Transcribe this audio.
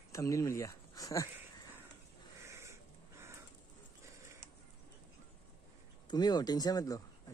Thumbnail मिल गया। तुम ही हो, टेंशन मत लो।